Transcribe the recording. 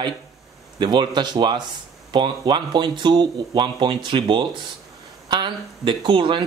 The voltage was 1.2, 1.3 volts, and the current